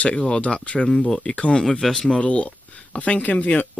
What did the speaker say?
6-volt adapter in, but you can't with this model. I think in the